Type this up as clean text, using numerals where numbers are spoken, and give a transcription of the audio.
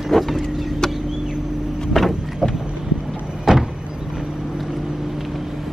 (no speech)